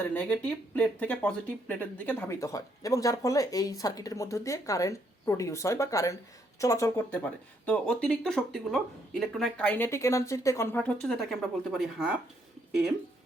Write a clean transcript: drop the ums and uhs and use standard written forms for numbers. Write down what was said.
Negative plate থেকে positive প্লেটের দিকে ধাবিত হয় এবং যার ফলে এই সার্কিটের মধ্য দিয়ে কারেন্ট প্রডিউস হয় বা কারেন্ট চলাচল করতে পারে। তো অতিরিক্ত শক্তিগুলো ইলেকট্রনের কাইনেটিক এনার্জিতে কনভার্ট হচ্ছে, যেটাকে আমরা বলতে পারি হাফ এম।